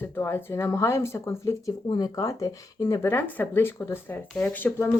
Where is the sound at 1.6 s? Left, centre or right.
Left.